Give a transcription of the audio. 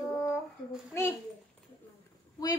Nih.